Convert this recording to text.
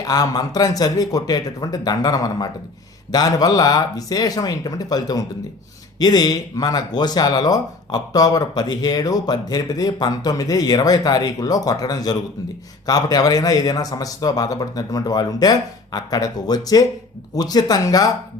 ఆ మంత్రం చదివి కొట్టేటటువంటి దండనం అన్నమాట. దానివల్ల విశేషమైనటువంటి ఫలితం ఉంటుంది. ఇది మన గోశాలలో అక్టోబర్ 17, 18, 19, 20 తారీఖుల్లో కొట్టడం జరుగుతుంది. కాబట్టి ఎవరైనా ఏదైనా సమస్యతో బాధపడుతున్నటువంటి వాళ్ళు ఉంటే అక్కడకు వచ్చి ఉచితంగా.